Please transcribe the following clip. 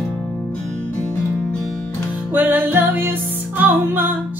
Well, I love you so much.